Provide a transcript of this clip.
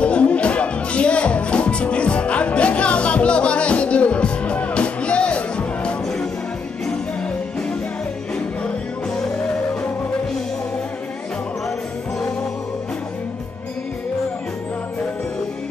Yeah. That called my bluff. I had to do it. Yes.